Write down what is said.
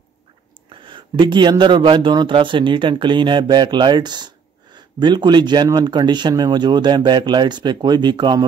डिग्गी अंदर और बाहर दोनों तरफ से neat and clean है। बैक लाइट्स बिल्कुल ही जेन्युइन कंडीशन में मौजूद हैं। बैक लाइट्स पे कोई भी काम।